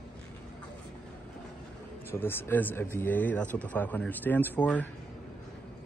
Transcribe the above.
So this is a V8, that's what the 500 stands for.